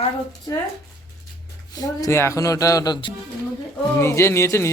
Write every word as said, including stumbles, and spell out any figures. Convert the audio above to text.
আর হচ্ছে তুই এখন ওটা ওটা নিজে নিয়েছে।